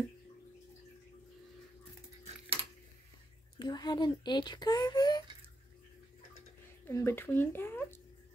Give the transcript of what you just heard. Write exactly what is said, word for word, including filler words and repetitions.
You had an itch, Carver? In between that?